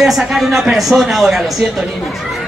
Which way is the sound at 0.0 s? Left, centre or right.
Centre.